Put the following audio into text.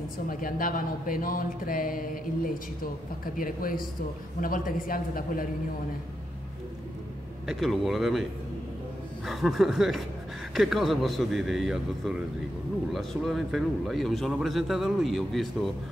Insomma, che andavano ben oltre il lecito, fa capire questo una volta che si alza da quella riunione. E che lo vuole da me? Che cosa posso dire io al dottor Enrico? Nulla, assolutamente nulla. Io mi sono presentato a lui, ho visto